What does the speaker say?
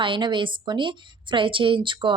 పైన వేసుకొని ఫ్రై చేయించుకోవాలి.